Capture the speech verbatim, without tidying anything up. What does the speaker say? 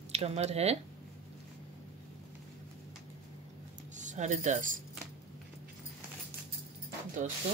कमर है साढ़े दस। दोस्तों।